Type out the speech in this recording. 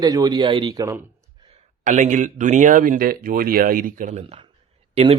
ജോലിയായിരിക്കണം, അല്ലെങ്കിൽ ദുനിയാവിന്റെ ജോലിയായിരിക്കണം എന്നാണ്. എന്ന്.